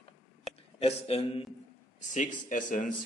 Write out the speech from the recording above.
SN6, SN7.